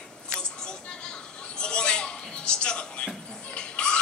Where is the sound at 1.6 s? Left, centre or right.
Centre.